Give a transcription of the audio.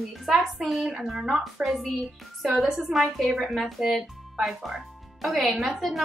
The exact same and they're not frizzy, so this is my favorite method by far. Okay, method